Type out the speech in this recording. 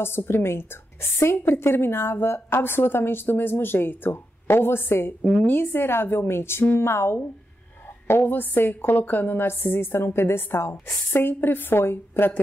Suprimento. Sempre terminava absolutamente do mesmo jeito. Ou você miseravelmente mal, ou você colocando o narcisista num pedestal. Sempre foi para ter